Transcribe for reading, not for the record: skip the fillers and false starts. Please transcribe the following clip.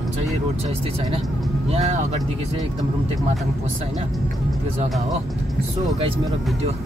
चाहिँ रोड चाहिँ यस्तै छ होइन। यहाँ अगाडिदेखि चाहिँ एकदम रुमटेक माताङ पस्छ होइन, त्यो जग्गा हो। सो गाइस, मेरो भिडियो।